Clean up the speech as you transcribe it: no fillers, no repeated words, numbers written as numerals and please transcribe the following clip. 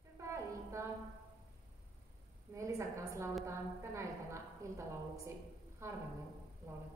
Hyvää iltaa. Me Elisan kanssa lauletaan tänä iltana iltalauluksi harvemmin.